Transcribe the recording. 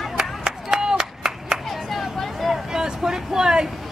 Let's go. Let's put it play.